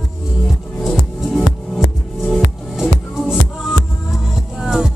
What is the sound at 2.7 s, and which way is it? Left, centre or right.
Music, centre.